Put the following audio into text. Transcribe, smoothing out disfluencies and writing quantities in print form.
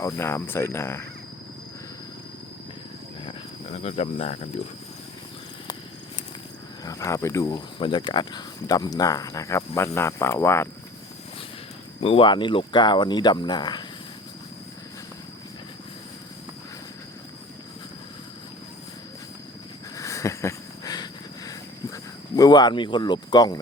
เอาน้ำใส่นา นะฮะแล้วก็ดำนากันอยู่ พาไปดูบรรยากาศดำนานะครับบ้านนาป่าว่าน เมื่อวานนี้หลกก้าวันนี้ดำนา เมื่อวานมีคนหลบกล้อง